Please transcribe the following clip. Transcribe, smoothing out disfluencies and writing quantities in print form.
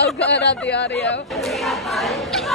Good at the audio.